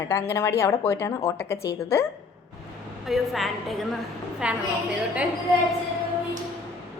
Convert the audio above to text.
അംഗനവാടി അവിടെ പോയിട്ടാണ് ഓട്ടൊക്കെ ചെയ്തത്. അയ്യോ, ഫാൻ ഇട്ടേക്കുന്ന, ഫാൻ ഓഫ് ചെയ്തോട്ടെ.